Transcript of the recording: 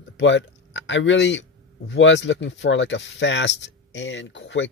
But I really was looking for like a fast and quick.